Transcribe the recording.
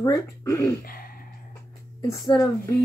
Ripped instead of B.